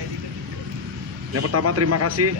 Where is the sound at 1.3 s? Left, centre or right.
Right.